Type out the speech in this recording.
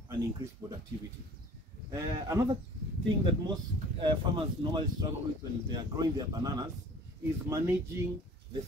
And increase productivity. Another thing that most farmers normally struggle with when they are growing their bananas is managing the